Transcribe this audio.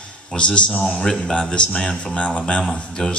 Was this song written by this man from Alabama? Goes